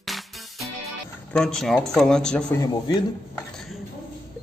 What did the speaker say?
Prontinho, o alto-falante já foi removido.